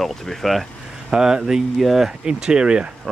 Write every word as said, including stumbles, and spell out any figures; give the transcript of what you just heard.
All, to be fair. Uh, the uh, interior.